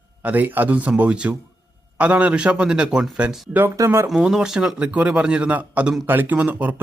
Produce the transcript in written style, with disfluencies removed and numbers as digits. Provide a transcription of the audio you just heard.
അതെ, അതും സംഭവിച്ചു. അതാണ് ഋഷഭ് പന്തിന്റെ കോൺഫിഡൻസ്. ഡോക്ടർമാർ 3 വർഷങ്ങൾ റിക്കവറി പറഞ്ഞിരുന്ന അതും കളിക്കുമെന്ന് ഉറപ്പ്.